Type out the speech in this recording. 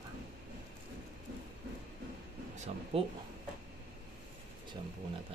10. 10 na tayo.